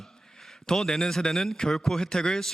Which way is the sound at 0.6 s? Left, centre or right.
Centre.